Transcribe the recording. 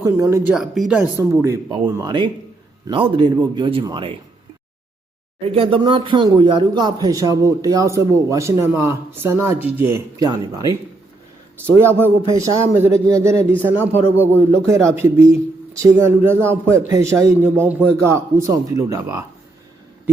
ခွင့်မျှော်လင့်ချက်အပြီးတိုင်စွန့်ဖို့တွေပါဝင်ပါတယ်။နောက်သတင်းတစ်ပုဒ်ပြောချင်ပါတယ်။အမေရိကန်သမ္မတထရန့်ကိုရာထူးကဖယ်ရှားဖို့တရားစွဲဖို့ဝါရှင်တန်မှာဆန္ဒကြီးကျယ်ပြနေပါတယ်။အစိုးရအဖွဲ့ကိုဖယ်ရှားရမယ်ဆိုတဲ့ကြေညာချက်နဲ့ဒီဆန္ဒဖော်ထုတ်ပွဲကိုလုပ်ခဲ့တာဖြစ်ပြီးအခြေခံလူတန်းစားအဖွဲ့ဖယ်ရှားရေးညွန့်ပေါင်းအဖွဲ့ကဦးဆောင်ပြုလုပ်တာပါ။